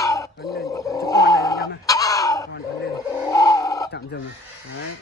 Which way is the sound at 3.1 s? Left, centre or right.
Centre.